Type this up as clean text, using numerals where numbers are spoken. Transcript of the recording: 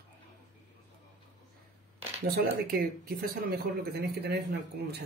Nos habla de que quizás a lo mejor lo que tenéis que tener es una conversación.